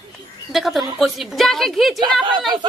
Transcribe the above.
देखत हूं कोसी जाके घीची ना अपन लड़की।